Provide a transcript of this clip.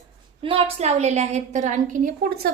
Knots लावलेले आहेत. तर आणखीन हे पुढचं.